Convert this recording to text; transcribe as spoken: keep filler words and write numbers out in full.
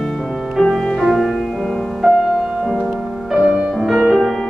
(no speech)